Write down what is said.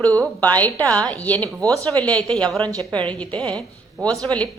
ఇప్పుడు బయట ఊసరవెల్లి అయితే ఎవరని చెప్పి అడిగితే ఊసరవెల్లి.